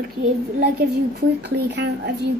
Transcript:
If you quickly count, if you